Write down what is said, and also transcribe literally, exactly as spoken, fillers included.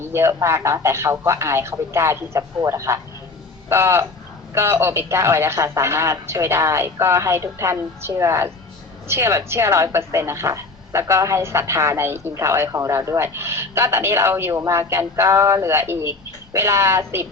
เยอะมากเนาะแต่เขาก็อายเขาไม่กล้าที่จะพูดอะค่ะ ก็ก็โอเมก้าออยล์นะคะสามารถช่วยได้ ก็ให้ทุกท่านเชื่อ เชื่อแบบเชื่อร้อยเปอร์เซ็นต์นะคะ แล้วก็ให้ศรัทธาในอินคาออยล์ของเราด้วย ก็ตอนนี้เราอยู่มากันก็เหลืออีกเวลาสิบ